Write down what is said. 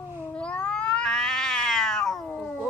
Go.